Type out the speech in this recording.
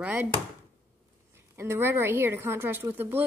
Red. And the red right here to contrast with the blue.